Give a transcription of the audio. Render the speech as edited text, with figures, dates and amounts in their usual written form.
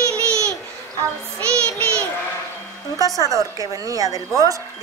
Auxili! Auxili! Un caçador que venia del bosc.